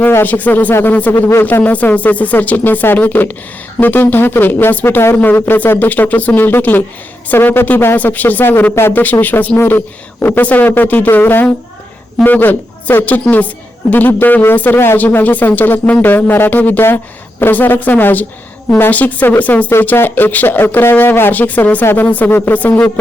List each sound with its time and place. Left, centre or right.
0.2 s speech: left
0.7 s speech: left
1.6 s speech: left
8.9 s speech: left